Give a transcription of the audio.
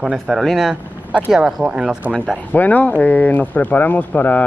con esta aerolínea aquí abajo en los comentarios. Bueno, nos preparamos para